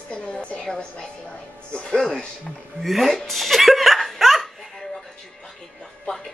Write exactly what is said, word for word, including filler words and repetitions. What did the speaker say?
Gonna sit here with my feelings. Your feelings? Bitch. That Adderall got you bugging the fuck.